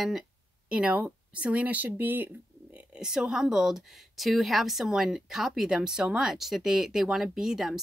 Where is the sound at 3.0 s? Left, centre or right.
Centre.